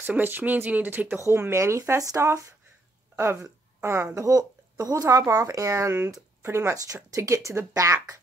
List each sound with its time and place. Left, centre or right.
0.0 s speech: right
1.2 s speech: right
3.2 s a woman's voice: right
5.3 s speech: right